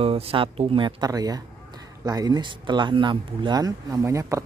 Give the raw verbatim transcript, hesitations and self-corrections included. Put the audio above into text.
satu meter ya. Lah ini setelah enam bulan namanya.